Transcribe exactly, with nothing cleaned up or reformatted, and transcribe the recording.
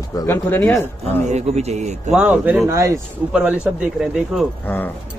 कन खुदनिया। हाँ, मेरे को भी चाहिए। वाह, वेरी नाइस। ऊपर वाले सब देख रहे हैं, देखो। हाँ।